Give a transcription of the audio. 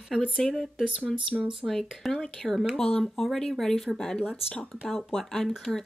I would say that this one smells like kind of like caramel. While I'm already ready for bed, let's talk about what I'm currently